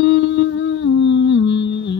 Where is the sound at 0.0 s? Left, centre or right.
Left.